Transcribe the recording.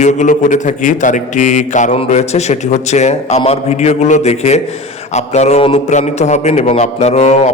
ভিডিওগুলো করে থাকি তার একটি কারণ রয়েছে, সেটি হচ্ছে আমার ভিডিওগুলো দেখে আপনারাও অনুপ্রাণিত হবেন এবং আপনারাও।